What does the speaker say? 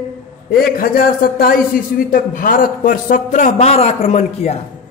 1027 ईस्वी तक भारत पर 17 बार आक्रमण किया।